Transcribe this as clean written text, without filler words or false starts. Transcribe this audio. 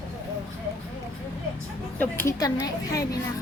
จบคลิปกันแค่นี้นะคะ